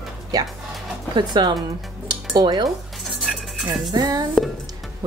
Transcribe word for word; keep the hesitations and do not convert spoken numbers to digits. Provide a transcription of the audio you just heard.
Yeah, put some oil and then